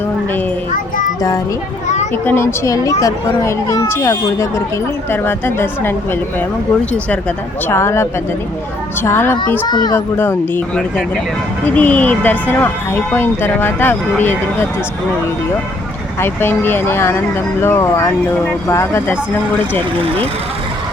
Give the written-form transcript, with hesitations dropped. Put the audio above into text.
ఉండే దారి. ఇక్కడ నుంచి వెళ్ళి కర్పూరం వెలిగించి ఆ గుడి దగ్గరికి వెళ్ళి తర్వాత దర్శనానికి వెళ్ళిపోయాము. గుడి చూసారు కదా, చాలా పెద్దది, చాలా పీస్ఫుల్గా కూడా ఉంది ఈ గుడి దగ్గర. ఇది దర్శనం అయిపోయిన తర్వాత గుడి ఎదురుగా తీసుకున్న వీడియో. అయిపోయింది అనే ఆనందంలో అండ్ బాగా దర్శనం కూడా జరిగింది.